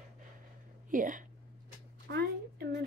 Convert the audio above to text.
Yeah. I am in.